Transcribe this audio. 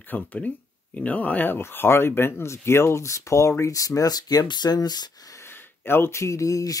Company. You know, I have Harley Bentons, Guilds, Paul Reed Smiths, Gibsons, LTDs,